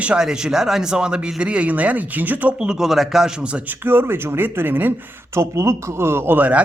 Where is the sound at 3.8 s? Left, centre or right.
Right.